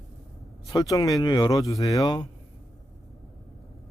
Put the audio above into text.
설정 메뉴 열어주세요.